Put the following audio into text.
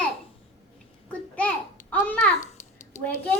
그때 엄마 외계.